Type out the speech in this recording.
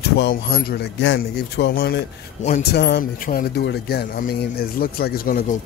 1,200 again. They gave 1,200 one time. They're trying to do it again. I mean, it looks like it's going to go